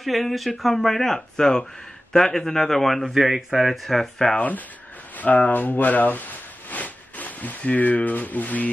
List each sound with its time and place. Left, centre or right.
0.0 s a man's voice: centre
3.2 s a man's voice: centre
4.4 s speech: left